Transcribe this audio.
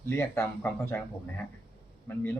เรียกตามความเข้าใจของผมนะฮะ มันมี